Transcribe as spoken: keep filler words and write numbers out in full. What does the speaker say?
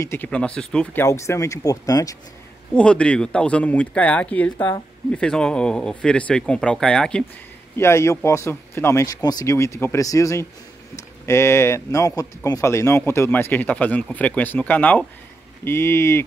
Item aqui para nossa estufa, que é algo extremamente importante. O Rodrigo tá usando muito caiaque e ele tá, me fez um, ofereceu aí comprar o caiaque. E aí eu posso finalmente conseguir o item que eu preciso, hein? É, não, como falei, não é um conteúdo mais que a gente tá fazendo com frequência no canal. E